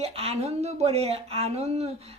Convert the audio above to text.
আনন্দ ভরে আনন্দ।